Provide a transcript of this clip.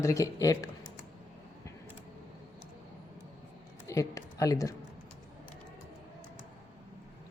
તરીકે એટ આલીદર.